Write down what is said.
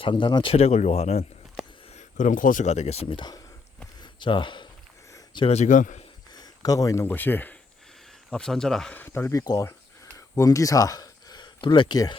상당한 체력을 요하는 그런 코스가 되겠습니다. 자, 제가 지금 가고 있는 곳이 앞산자락 달비골 원기사 둘레길.